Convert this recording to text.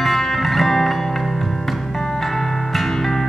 (no speech)